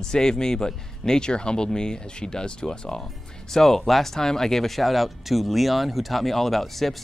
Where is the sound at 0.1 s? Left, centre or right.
Centre.